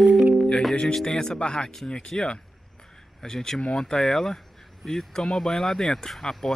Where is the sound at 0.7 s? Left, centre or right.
Centre.